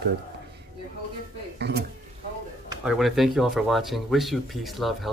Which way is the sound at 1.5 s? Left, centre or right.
Right.